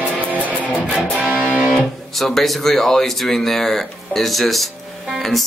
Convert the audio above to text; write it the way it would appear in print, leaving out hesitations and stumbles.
So basically all he's doing there is just,